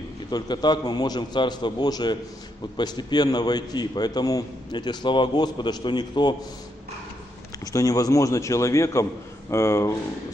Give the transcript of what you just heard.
И только так мы можем в Царство Божие вот постепенно войти. Поэтому эти слова Господа, что невозможно человеком,